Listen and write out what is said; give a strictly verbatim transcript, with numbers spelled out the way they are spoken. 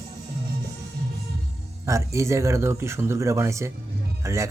আর এই জায়গাটা তো কি সুন্দর করে বানাইছে। আর লেখা।